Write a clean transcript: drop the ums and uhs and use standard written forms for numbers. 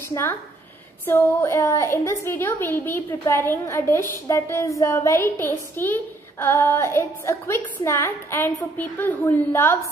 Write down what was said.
Krishna. So in this video we'll be preparing a dish that is very tasty. It's a quick snack, and for people who love